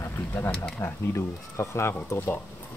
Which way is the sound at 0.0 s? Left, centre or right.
Left.